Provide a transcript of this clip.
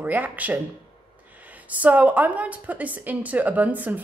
Reaction. So I'm going to put this into a Bunsen